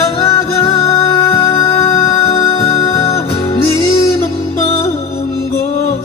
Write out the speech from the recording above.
님은 먼 곳.